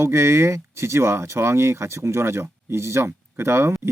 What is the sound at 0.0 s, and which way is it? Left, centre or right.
Speech, right.